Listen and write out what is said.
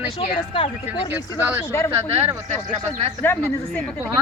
Що ви розказуєте? Корні всі наверху, дерево Сказали, що це дерево теж треба Якщо знести. землю не засипати.